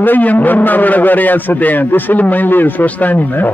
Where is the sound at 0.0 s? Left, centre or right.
Left.